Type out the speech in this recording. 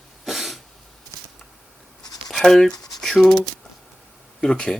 8Q 이렇게.